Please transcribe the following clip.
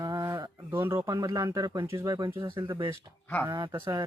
दोन रोपांमधलं अंतर 25 बाय 25 असेल तर बेस्ट. तसं.